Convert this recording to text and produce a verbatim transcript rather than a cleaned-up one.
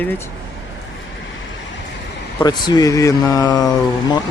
Працює він е, в ма-